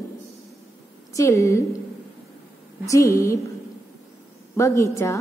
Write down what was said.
ચીલ, જીભ, બગીચા.